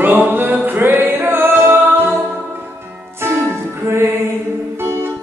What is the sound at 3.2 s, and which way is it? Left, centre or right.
Music, right.